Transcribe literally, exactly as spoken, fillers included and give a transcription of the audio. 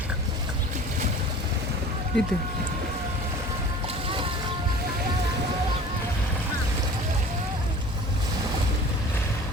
Іди.